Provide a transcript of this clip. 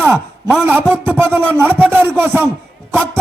మనల్ని అభివృద్ధి పదంలో నడపడానికి కోసం కొత్త.